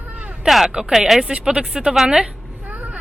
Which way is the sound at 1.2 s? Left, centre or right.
Right.